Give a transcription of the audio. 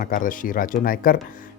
ಕಾರ್ಯದರ್ಶಿ ರಾಜು ನಾಯ್ಕರ್.